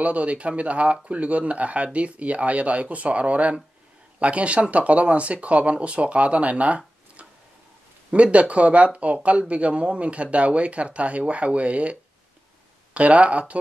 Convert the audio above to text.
Ladoodii ka mid ahaa kulligoodna axaadiis iyo aayado ay kusoo arooreen, laakiin shanta qodobaan si kooban usoo qaadanaynaa. Midda koobaad oo qalbiga muuminka daawey kartaahi waxa weeye qiraa'atu.